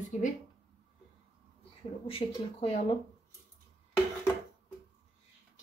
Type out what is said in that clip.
Gibi. Şöyle bu şekil koyalım.